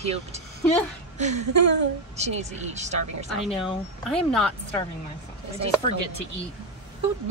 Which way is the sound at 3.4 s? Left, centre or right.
Centre.